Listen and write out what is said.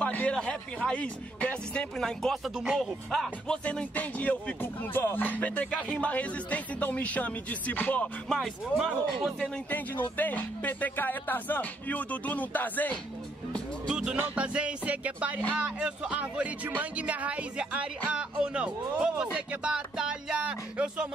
Padeira, rap raiz, cresce sempre na encosta do morro. Ah, você não entende, eu fico com dó. PTK rima resistência, então me chame de cipó. Mas, mano, você não entende, não tem? PTK é Tarzan e o Dudu não tá zen. Dudu não tá zen, cê quer parear. Eu sou árvore de mangue, minha raiz é areia ou não? Ou você quer batalhar? Eu sou.